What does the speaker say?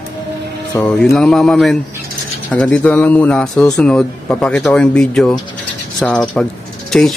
So yun lang mga mamen. Hanggang dito na lang muna. Sa susunod, papakita ko yung video sa pag-change.